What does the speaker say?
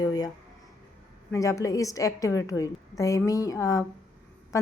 देऊया, म्हणजे आपलं ईस्ट ॲक्टिवेट होईल. तर हे मी.